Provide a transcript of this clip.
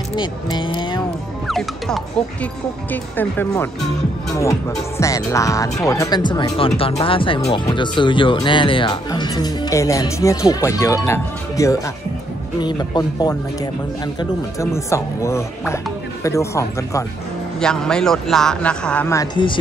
เน็ตแมวติ๊กตอกกุ๊กกิ๊กกุ๊กกิ๊กเต็มไปหมด หมวกแบบแสนล้านโหถ้าเป็นสมัยก่อนตอนบ้าใส่หมวกคงจะซื้อเยอะแน่เลยอ่ะเอาจริงเอแลนด์ที่เนี่ยถูกกว่าเยอะนะ เยอะอ่ะ มีแบบปนๆมาแกบางอันก็ดูเหมือนเครื่องมือสองเวอร์ไปดูของกันก่อน ยังไม่ลดละนะคะ มาที่